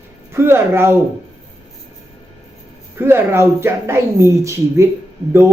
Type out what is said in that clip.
เพื่อเราจะได้มีชีวิตโด